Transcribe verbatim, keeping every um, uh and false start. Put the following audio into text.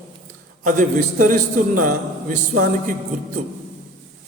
అది విస్తరిస్తున్న విశ్వానికి గుర్తు.